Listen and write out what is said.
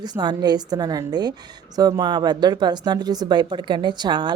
స్నానం చేయిస్తున్నానండి. సో మా పెద్దోడి పర్సనాలిటీ చూసి భయపడకండి, చాలా.